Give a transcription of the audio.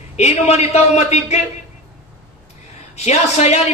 Ino man i taw a matigkel? Sia sa ya nin